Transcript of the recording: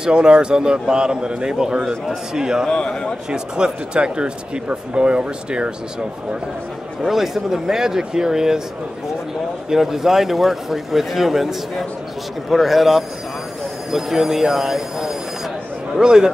Sonars on the bottom that enable her to see up. She has cliff detectors to keep her from going over stairs and so forth. But really, some of the magic here is, you know, designed to work with humans, so she can put her head up, look you in the eye. Really,